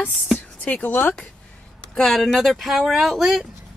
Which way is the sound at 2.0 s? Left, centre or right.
Centre.